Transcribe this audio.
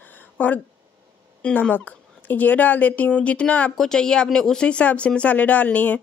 और नमक ये डाल देती हूँ। जितना आपको चाहिए आपने उस हिसाब से मसाले डालने हैं।